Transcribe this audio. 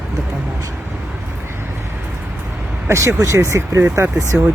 Допоможе. А ще хочу всіх привітати сьогодні.